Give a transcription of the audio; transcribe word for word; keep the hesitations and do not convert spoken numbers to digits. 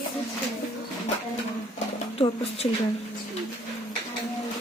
To oppose children.